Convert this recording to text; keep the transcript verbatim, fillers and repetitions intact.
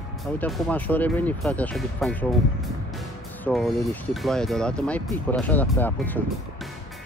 Dar uite acum și-o revenit, frate, așa de fain, s-o, s-o liniștit ploaie deodată, mai picuri așa, dar prea puțin.